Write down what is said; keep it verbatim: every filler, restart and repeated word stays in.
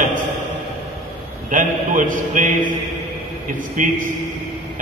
Then to its praise, his speech.